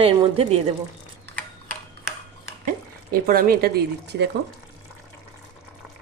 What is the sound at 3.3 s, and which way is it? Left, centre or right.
Speech, right.